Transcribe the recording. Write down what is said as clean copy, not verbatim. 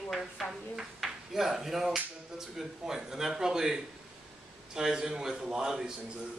Were from you? Yeah, you know, that's a good point, and that probably ties in with a lot of these things.